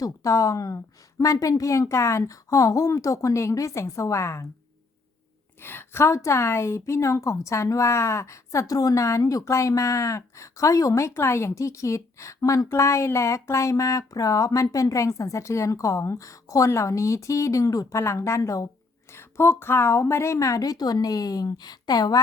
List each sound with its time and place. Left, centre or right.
0.0 s speech: left
5.6 s a woman's voice: left
19.1 s speech: left